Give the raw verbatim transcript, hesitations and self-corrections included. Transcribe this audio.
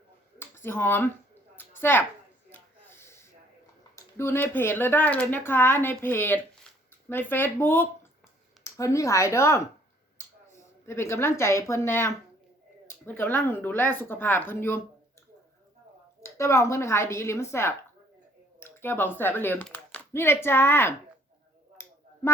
สิหอม แซ่บ ดูในเพจเลยได้เลยนะคะ ในเพจ ใน เฟซบุ๊ก เพิ่นมีขายเด้อ ไปเป็นกำลังใจเพิ่นแน่ เพิ่นกำลังดูแลสุขภาพเพิ่นอยู่ แต่ว่าของเพิ่นขายดีหรือมันแซ่บ แกบอกแซ่บไปเลยนี่แหละจ้า